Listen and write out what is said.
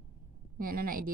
Nya na.